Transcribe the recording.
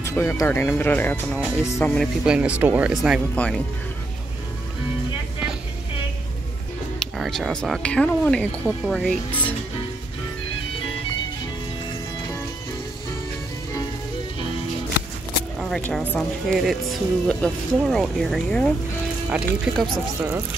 12:30 in the middle of the afternoon. There's so many people in the store. It's not even funny. All right, y'all. So I kind of want to incorporate. All right, y'all. So I'm headed to the floral area. I did pick up some stuff.